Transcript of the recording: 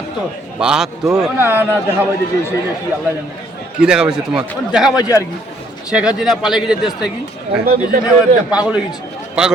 72। না না, দেখা পাইতেছে সেই কি আল্লাহ জানে। কি দেখা পাইছে তোমাকে? দেখা পাইছি আর কি, শেখ হাসিনা পালিয়ে গেছে দেশ থেকে, এই জন্য ও পাগল হয়ে গেছে। পাগল।